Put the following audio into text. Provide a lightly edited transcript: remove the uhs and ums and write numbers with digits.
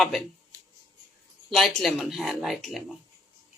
পাবেন। Light lemon, হ্যাঁ, light lemon.